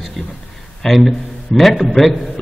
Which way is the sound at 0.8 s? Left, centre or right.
Centre.